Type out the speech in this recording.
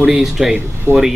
Modi stride 4.